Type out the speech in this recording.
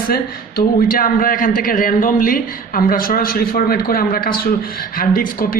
আছে। তো ওইটা আমরা এখান থেকে র্যান্ডমলি আমরা সরাসরি ফরম্যাট করে আমরা কাজ hard disk copy.